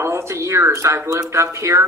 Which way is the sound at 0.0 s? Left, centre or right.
Right.